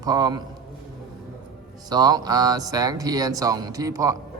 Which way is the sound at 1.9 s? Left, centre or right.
Centre.